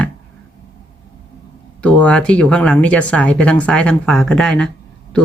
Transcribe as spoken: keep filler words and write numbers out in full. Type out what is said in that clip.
ตัวที่อยู่ข้างหลังนี่จะสายไปทางซ้ายทางขวาก็ได้นะ